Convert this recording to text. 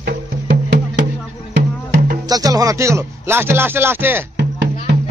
चल चल होना ठीक হলো। লাস্টে লাস্টে লাস্টে।